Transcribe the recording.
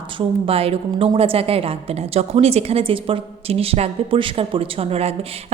Bathroom বা এরকম নোংরা জায়গায় রাখবে না। যখনই যেখানে যে জিনিস রাখবে পরিষ্কার পরিচ্ছন্ন রাখবে।